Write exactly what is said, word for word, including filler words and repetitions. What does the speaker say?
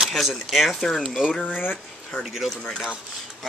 It has an Athearn motor in it. Hard to get open right now. But